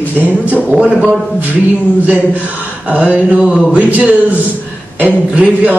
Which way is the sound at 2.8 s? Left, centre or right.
Right.